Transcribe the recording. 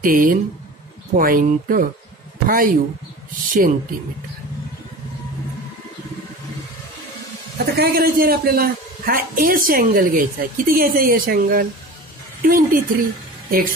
10.5 centimeter. आता काय करायचं आहे आपल्याला? हा एस अँगल घ्यायचा आहे. किती घ्यायचा आहे S angle? 23. X.